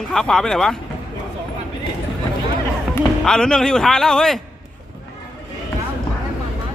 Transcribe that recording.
ขาขวาไปไหนวะ เหลือ1 นาทีสุดท้ายแล้วเฮ้ย